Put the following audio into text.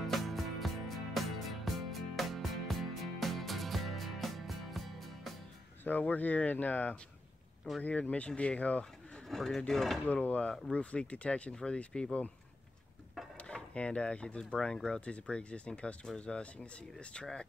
So we're here in Mission Viejo. We're gonna do a little roof leak detection for these people. And this is Brian Groats. He's a pre-existing customer of us. You can see this track.